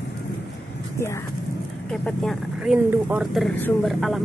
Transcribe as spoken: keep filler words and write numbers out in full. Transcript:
Ya, kepetnya rindu order sumber alam.